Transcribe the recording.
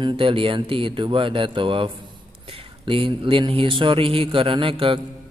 Henteu lian ti itu ba'da tawaf. Lin hisorihi karena.